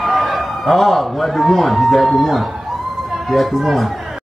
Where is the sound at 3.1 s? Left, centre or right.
Centre.